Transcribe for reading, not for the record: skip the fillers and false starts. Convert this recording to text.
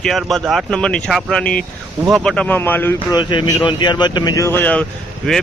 ત્યારબાદ 8 નંબરની છાપરાની ઊભા પટ્ટામાં માલ ઉપડ્યો છે મિત્રો. અને ત્યારબાદ તમે જોઈ શકો છો.